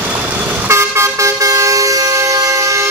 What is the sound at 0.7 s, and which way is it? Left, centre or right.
Vehicle, right.